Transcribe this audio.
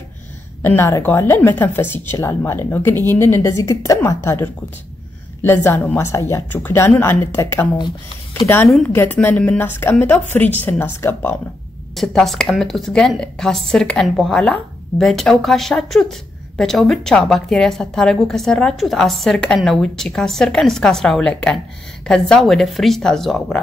እናደርገዋለን። መተንፈስ ይችላል ማለት ነው። ግን ይህንን እንደዚህ ግጥም አታድርጉት። ለዛ ነው ማሳያችሁ። ክዳኑን አንጠቀመውም። ክዳኑን ገጥመን የምናስቀምጠው ፍሪጅ ስናስገባው ነው። ስታስቀምጡት ግን ከ10 ቀን በኋላ በጨው ካሻችሁት፣ በጨው ብቻ ባክቴሪያ ሳታረጉ ከሰራችሁት 10 ቀን ነው ውጪ፣ ከ10 ቀን እስከ 12 ቀን፣ ከዛ ወደ ፍሪጅ ታዘዋውራላችሁ።